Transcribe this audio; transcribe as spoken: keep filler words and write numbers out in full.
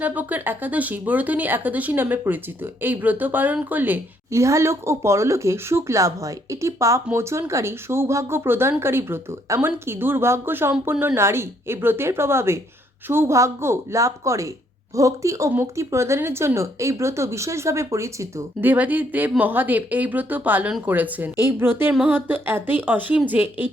কৃষ্ণপক্ষের একাদশী বরুথিনী একাদশী নামে পরিচিত। এই ব্রত পালন করলে ইহালোক ও পরলোকে সুখ লাভ হয়। এটি পাপ মোচনকারী, সৌভাগ্য প্রদানকারী ব্রত। এমনকি দুর্ভাগ্য সম্পন্ন নারী এই ব্রতের প্রভাবে সৌভাগ্য লাভ করে। ভক্তি ও মুক্তি প্রদানের জন্য এই ব্রত বিশেষভাবে পরিচিত। দেবাদিদেব মহাদেব এই ব্রত পালন করেছেন। এই ব্রতের মাহাত্ম্য এতই অসীম যে।